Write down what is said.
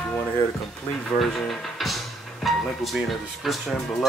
If you want to hear the complete version, the link will be in the description below.